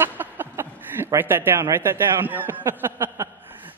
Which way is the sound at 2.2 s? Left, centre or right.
Right.